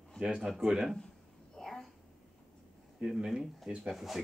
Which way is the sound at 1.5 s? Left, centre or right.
Centre.